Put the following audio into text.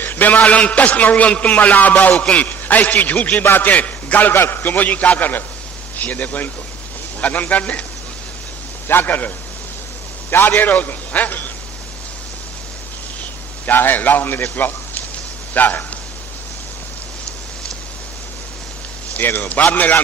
बिमा लम तस्मउ अंतुम वला आबाउकुम। ऐसी झूठी बातें गड़ गड़। तुम जी क्या कर रहे हो? ये देखो इनको खत्म कर दें, क्या कर रहे हो, क्या दे रहे हो तुम, हैं? क्या है, लाओ हमें देख लो क्या है, दे रहे हो बाद में।